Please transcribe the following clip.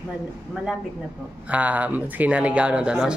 Malapit na po. Kay Nanay Gano doon, no?